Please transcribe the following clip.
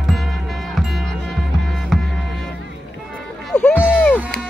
Woohoo!